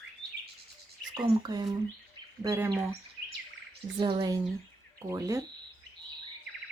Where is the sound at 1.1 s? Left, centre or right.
Centre.